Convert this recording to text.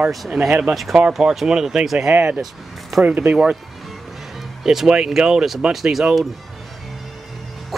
And they had a bunch of car parts, and one of the things they had that's proved to be worth its weight in gold is a bunch of these old